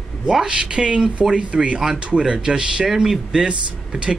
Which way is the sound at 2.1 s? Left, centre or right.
Centre.